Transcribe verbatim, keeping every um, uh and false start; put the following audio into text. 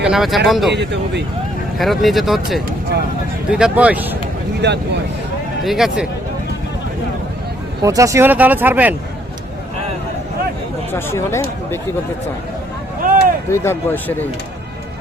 কেনা বেচা বন্ধ, নিয়ে যেতে হবে। ফেরত নিয়ে যেতে হচ্ছে। দুই দাঁত বয়স। দুই দাঁত বয়স। ঠিক আছে, পঁচাশি হলে তাহলে ছাড়বেন। পঁচাশি হলে বিক্রি করতে চান, দুই দাঁত বয়সের এই।